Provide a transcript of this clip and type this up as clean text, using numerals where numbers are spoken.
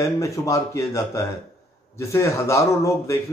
Dam में शुमार किया जाता है, जिसे हज़ारों लोग देखने।